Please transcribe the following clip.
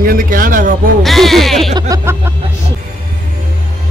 இங்கேருந்து கனடாக்கா போவோம்.